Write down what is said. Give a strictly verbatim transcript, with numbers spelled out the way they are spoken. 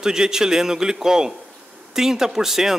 De etileno glicol, trinta por cento.